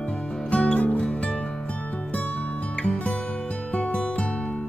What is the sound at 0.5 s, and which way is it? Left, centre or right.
Music, left.